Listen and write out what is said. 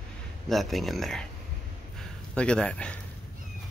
That thing in there. Look at that.